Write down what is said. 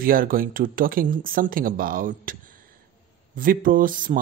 We are going to talking something about Wipro.